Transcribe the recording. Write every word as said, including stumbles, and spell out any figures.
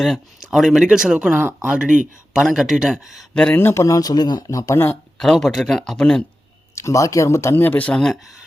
அவருடைய மெடிக்கல் செலவுக்கும் நான் ஆல்ரெடி பணம் கட்டிட்டேன். வேறு என்ன பண்ணாலும் சொல்லுங்கள், நான் பண்ண கடமைப்பட்டிருக்கேன் அப்படின்னு பாக்கியா ரொம்ப தன்மையாக பேசுகிறாங்க.